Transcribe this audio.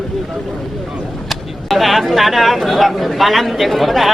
బలం.